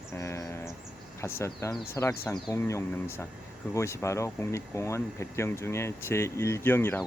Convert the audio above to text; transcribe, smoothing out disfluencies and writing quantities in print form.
갔었던 설악산 공룡능선, 그곳이 바로 국립공원 100경 중에 제1경이라고.